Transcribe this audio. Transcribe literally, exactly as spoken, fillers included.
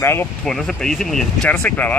Trago, ponerse pedísimo y echarse clavado.